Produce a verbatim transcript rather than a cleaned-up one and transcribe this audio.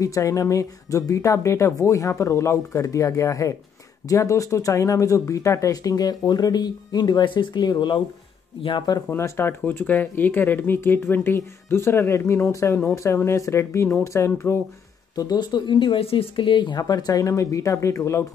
China में जो beta update है वो यहाँ पर रोल आउट कर दिया गया है। जी हाँ दोस्तों, चाइना में जो बीटा टेस्टिंग है already in devices के लिए रोल आउट यहाँ पर होना स्टार्ट हो चुका है। एक है Redmi K twenty, दूसरा Redmi Note seven, Note seven S, Redmi Note seven Pro। तो दोस्तों इन डिवाइसेस के लिए यहाँ पर चाइना में beta update roll out.